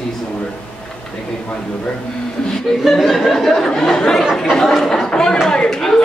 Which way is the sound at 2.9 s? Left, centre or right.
Centre.